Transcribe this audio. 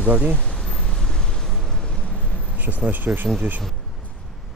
Dali 16,80.